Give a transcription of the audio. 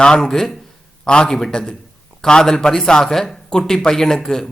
4 ஆகிவிட்டது. காதல் பரிசாக குட்டி பையனுக்கு.